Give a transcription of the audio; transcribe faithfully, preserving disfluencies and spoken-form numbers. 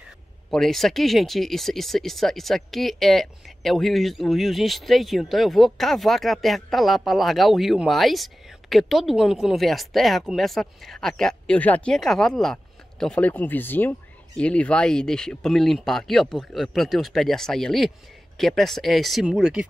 Porém, isso aqui, gente, isso, isso, isso, isso aqui é, é o rio, o riozinho estreitinho. Então eu vou cavar aquela terra que tá lá para largar o rio mais, porque todo ano quando vem as terras, começa a... Eu já tinha cavado lá. Então eu falei com o vizinho e ele vai deixar para me limpar aqui, ó, porque eu plantei uns pés de açaí ali, que é, pra essa, é esse muro aqui.